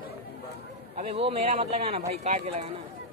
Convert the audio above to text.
अबे वो मेरा मत लगाना भाई, काट के लगाना।